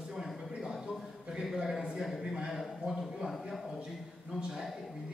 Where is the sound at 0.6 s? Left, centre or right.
Centre.